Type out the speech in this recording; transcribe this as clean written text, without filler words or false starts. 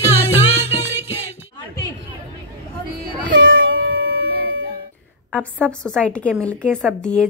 अब सब सोसाइटी के मिलके सब दिए।